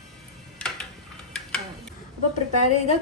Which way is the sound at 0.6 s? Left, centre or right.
Centre.